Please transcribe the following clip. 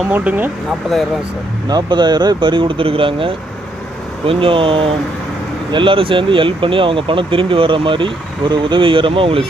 அமௌண்ட்டுங்க? 40,000 ரூபா சார். 40,000 ரூபாய் பறி கொடுத்துருக்குறாங்க. கொஞ்சம் எல்லோரும் சேர்ந்து ஹெல்ப் பண்ணி அவங்க பணம் திரும்பி வர்ற மாதிரி ஒரு உதவிகரமாக அவங்களுக்கு.